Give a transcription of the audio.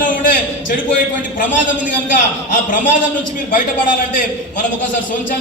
ఉండే చెడిపోయేటువంటి ప్రమాదం ఉంది కనుక ఆ ప్రమాదం నుంచి మీరు బయటపడాలంటే మనం ఒకసారి సోంచాన్.